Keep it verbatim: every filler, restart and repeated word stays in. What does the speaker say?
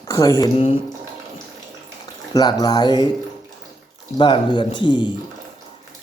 เคยเห็น หลากหลาย บ้านเรือนที่